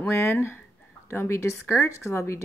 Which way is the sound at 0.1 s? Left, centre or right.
Left.